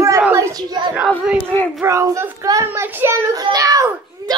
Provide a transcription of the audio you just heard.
Bro. Get off of here, bro. Subscribe my channel, guys. No!